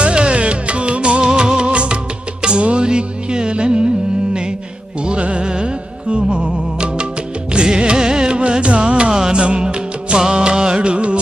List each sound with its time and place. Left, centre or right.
0.0 s music: right
5.2 s music: right
9.1 s music: right
9.4 s music: right
9.6 s music: right